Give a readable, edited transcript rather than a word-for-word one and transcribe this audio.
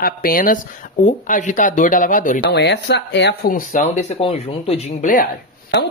Apenas o agitador da lavadora. Então essa é a função desse conjunto de embreagem. Então